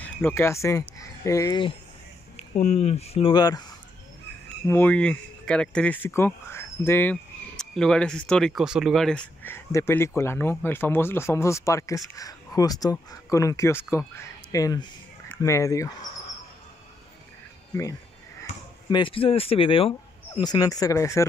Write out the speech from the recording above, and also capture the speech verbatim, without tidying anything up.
Lo que hace eh, un lugar muy característico de lugares históricos o lugares de película, ¿no? El famoso, los famosos parques justo con un kiosco en medio. Bien, me despido de este video, no sin antes agradecer.